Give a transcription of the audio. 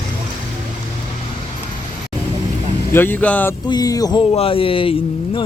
여기가 뚜이호아에 있는